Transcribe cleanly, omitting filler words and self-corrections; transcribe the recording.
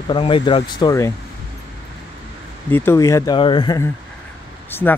Parang may drugstore eh. Dito we had our snack.